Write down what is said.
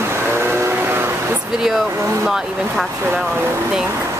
This video will not even capture it, I don't even think.